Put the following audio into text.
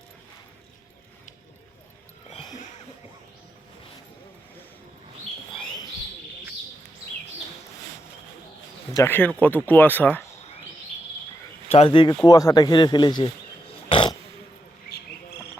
দেখেন কত কুয়াশা, চারিদিকে কুয়াশাটা ঘিরে ফেলেছে।